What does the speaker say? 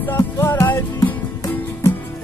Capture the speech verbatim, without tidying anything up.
That's what I be.